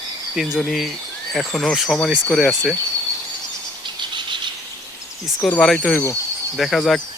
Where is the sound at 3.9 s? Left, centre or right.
Right.